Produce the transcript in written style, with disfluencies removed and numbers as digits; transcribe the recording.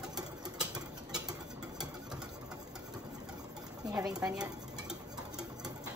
You having fun yet?